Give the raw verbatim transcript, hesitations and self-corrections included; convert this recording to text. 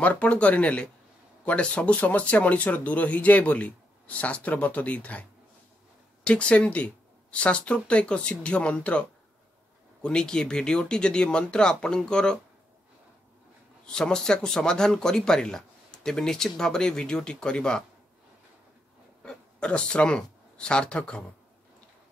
ସମର୍ପଣ କରିନେଲେ କୁଆଡ଼େ ସବୁ ସମସ୍ୟା ମଣିଷର ଦୂର ହେଇଯାଏ ବୋଲି ଶାସ୍ତ୍ର ମତ ଦେଇଥାଏ। ଠିକ୍ ସେମିତି ଶାସ୍ତ୍ରୋକ୍ତ ଏକ ସିଦ୍ଧ ମନ୍ତ୍ରକୁ ନେଇକି ଏ ଭିଡ଼ିଓଟି, ଯଦି ଏ ମନ୍ତ୍ର ଆପଣଙ୍କର ସମସ୍ୟାକୁ ସମାଧାନ କରିପାରିଲା, ତେବେ ନିଶ୍ଚିତ ଭାବରେ ଏ ଭିଡ଼ିଓଟି କରିବାର ଶ୍ରମ ସାର୍ଥକ ହେବ।